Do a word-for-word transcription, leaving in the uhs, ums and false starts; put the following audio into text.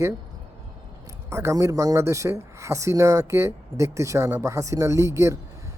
আগামীর বাংলাদেশে হাসিনাকে দেখতে চায় না বা হাসিনা লীগের।